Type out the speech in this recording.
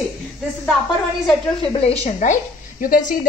This is the upper one is atrial fibrillation, right? You can see.